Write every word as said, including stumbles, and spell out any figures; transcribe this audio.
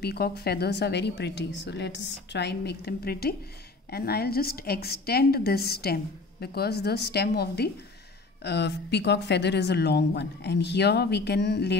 Peacock feathers are very pretty, so let's try and make them pretty. And I'll just extend this stem because the stem of the uh, peacock feather is a long one, and here we can lay